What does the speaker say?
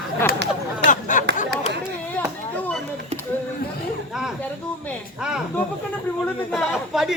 அப்படியே அந்த இது ஒண்ணு என்னது? இறங்குமே. தொப்புக்குன்னு இப்படி விழுதுங்க. படி.